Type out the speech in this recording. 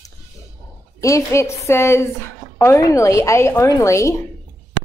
If it says only, A only,